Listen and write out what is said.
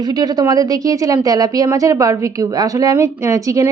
ভিডিওটা তোমাদের দেখিয়েছিলাম তেলাপিয়া মাছের বারবিকিউ। আসলে আমি চিকেনের।